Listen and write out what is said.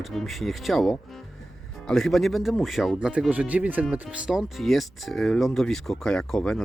To by mi się nie chciało, ale chyba nie będę musiał, dlatego że 900 metrów stąd jest lądowisko kajakowe.